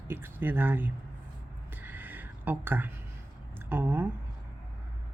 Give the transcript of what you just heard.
X nie dali. OK. O.